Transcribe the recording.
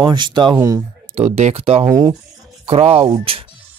पहुंचता हूँ तो देखता हूँ क्राउड।